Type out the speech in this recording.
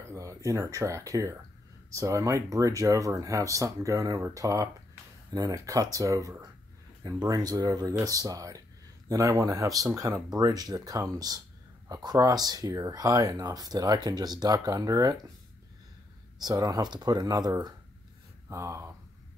The inner track here. So I might bridge over and have something going over top, and then it cuts over and brings it over this side. Then I want to have some kind of bridge that comes across here high enough that I can just duck under it, so I don't have to put another